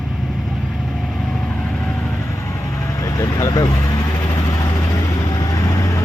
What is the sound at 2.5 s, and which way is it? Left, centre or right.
Vehicle, left.